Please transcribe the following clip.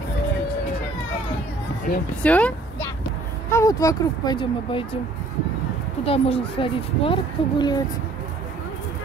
Все? Да. А вот вокруг пойдем обойдем. Туда можно сходить в парк погулять.